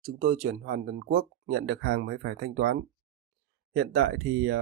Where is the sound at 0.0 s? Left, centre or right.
Right.